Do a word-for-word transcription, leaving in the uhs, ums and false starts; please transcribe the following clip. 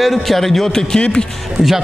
Que era de outra equipe, já.